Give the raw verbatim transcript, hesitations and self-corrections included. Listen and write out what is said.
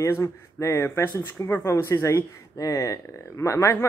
Mesmo, né? Eu peço desculpa pra vocês aí, né? Mas,